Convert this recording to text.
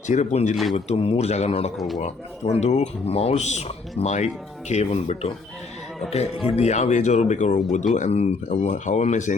ಚಿರಪುಂಜಿಲಿ ಇವತ್ತು ಮೂರು ಜಾಗ ನೋಡೋಕೆ ಹೋಗುವ. ಒಂದು ಮೌಸ್ಮಾಯ್ ಕೇವ್ ಅಂದ್ಬಿಟ್ಟು. ಓಕೆ, ಇದು ಯಾವ ಏಜ್ ಅವರು ಬೇಕಾದ್ರೂ ಹೋಗ್ಬೋದು. And how am I saying?